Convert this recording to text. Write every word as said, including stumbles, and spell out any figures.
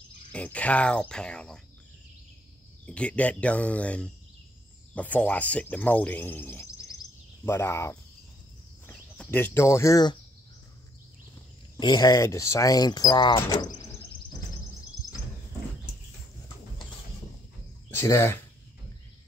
and cowl panel. Get that done before I set the motor in. But uh, this door here, it had the same problem. See that?